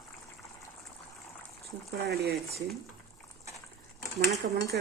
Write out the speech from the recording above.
சூப்பராக ரெடி ஆயிடுச்சு. மணக்க மணக்க.